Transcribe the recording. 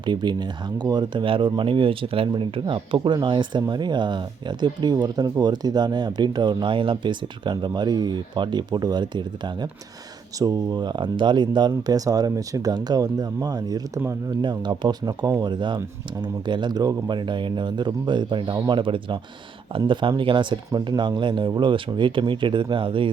அப்படி இப்படின்னு. அங்கே ஒருத்தன் வேற ஒரு மனைவியை வச்சு கல்யாணம் பண்ணிகிட்டு இருக்கான். அப்போ கூட நாயஸ்த மாதிரி அது எப்படி ஒருத்தனுக்கு ஒருத்தி தானே அப்படின்ற ஒரு நாயெல்லாம் பேசிகிட்டு இருக்கான்ற மாதிரி பாட்டியை போட்டு வருத்தி எடுத்துட்டாங்க. ஸோ அந்த ஆள் இந்த ஆளுன்னு பேச ஆரம்பித்து கங்கா வந்து அம்மா நிறுத்தமான்னு என்ன அவங்க அப்பா சொன்ன கோவம் வருதா, நமக்கு எல்லாம் துரோகம் பண்ணிட்டான், என்னை வந்து ரொம்ப இது பண்ணிட்டான், அவமானப்படுத்திட்டான், அந்த ஃபேமிலிக்கெல்லாம் செட் பண்ணிட்டு நாங்களாம் என்ன எவ்வளோ கஷ்டம் வீட்டை மீட்டு எடுத்துக்கிறேன் அது.